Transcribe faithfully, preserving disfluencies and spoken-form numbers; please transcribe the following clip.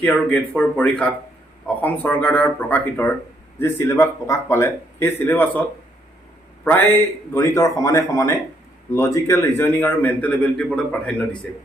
আৰু grade four পৰীক্ষাত অসম চৰকাৰৰ দ্বাৰা প্ৰকাশিতৰ যি চিলেবাছ প্ৰকাশ পালে, সেই চিলেবাছত প্ৰায় গণিতৰ সমানে সমানে লজিকেল ৰিজনিং আৰু মেণ্টেল এবিলিটিৰ ওপৰত প্ৰাধান্য দিছে।